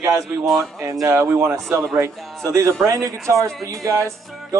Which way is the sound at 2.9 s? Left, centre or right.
Right.